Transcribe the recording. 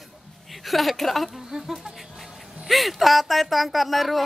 បាទក្រោយតើតើតគាត់នៅរស់។